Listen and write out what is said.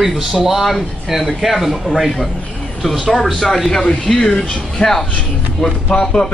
The salon and the cabin arrangement. To the starboard side, you have a huge couch with a pop-up.